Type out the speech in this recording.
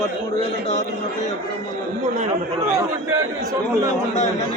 13,000 అంటే 6.5.